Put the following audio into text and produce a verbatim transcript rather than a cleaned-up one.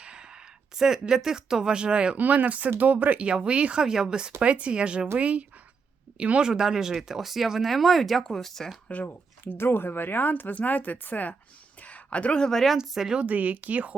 Це для тих, хто вважає, у мене все добре, я виїхав, я в безпеці, я живий і можу далі жити. Ось я винаймаю, дякую, все, живу. Другий варіант, ви знаєте, це. А другий варіант — це люди, які